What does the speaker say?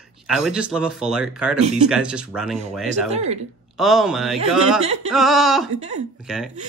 I would just love a full art card of these guys just running away. There's a third. Oh my god. Oh. Okay.